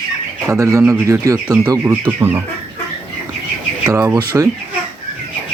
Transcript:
তাদের জন্য ভিডিওটি অত্যন্ত গুরুত্বপূর্ণ। তারা অবশ্যই।